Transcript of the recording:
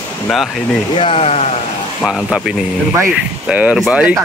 Nah, ini. Ya. Mantap ini. Terbaik. Terbaik.